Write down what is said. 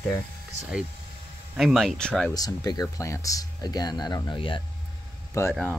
There, because I might try with some bigger plants again. I don't know yet. But